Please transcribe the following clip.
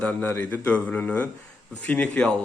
Edənlər idi dövrünün. Finikiyalılar.